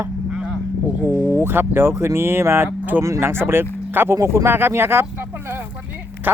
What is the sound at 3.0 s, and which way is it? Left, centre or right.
Speech, right.